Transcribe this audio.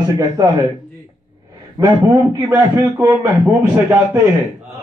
से कहता है, महबूब की महफिल को महबूब सजाते हैं।